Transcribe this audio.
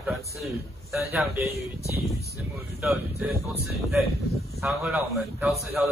喜欢吃鱼，但像鲢鱼、鲫鱼、虱目鱼、乐鱼这些多刺鱼类，常常会让我们挑刺挑的。